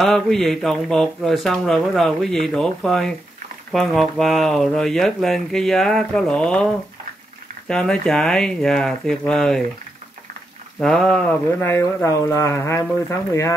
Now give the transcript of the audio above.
Đó, quý vị trộn bột rồi xong rồi bắt đầu quý vị đổ khoai khoai ngọt vào, rồi vớt lên cái giá có lỗ cho nó chảy. Và tuyệt vời. Đó, bữa nay bắt đầu là 20 tháng 12.